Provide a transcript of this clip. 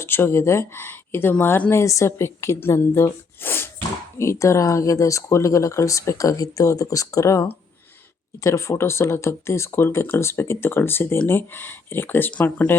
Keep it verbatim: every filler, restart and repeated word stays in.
ಹೋಗಿದೆ. ಇದು ಮಾರನೇ ದಿವಸ ಪಿಕ್ಕಿದ್ದು ನಂದು. ಈ ಥರ ಆಗಿದೆ. ಸ್ಕೂಲಿಗೆಲ್ಲ ಕಳಿಸ್ಬೇಕಾಗಿತ್ತು, ಅದಕ್ಕೋಸ್ಕರ ಈ ಥರ ಫೋಟೋಸ್ ಎಲ್ಲ ತೆಗ್ದು ಸ್ಕೂಲ್ಗೆ ಕಳಿಸ್ಬೇಕಿತ್ತು, ಕಳಿಸಿದ್ದೀನಿ. ರಿಕ್ವೆಸ್ಟ್ ಮಾಡಿಕೊಂಡೆ.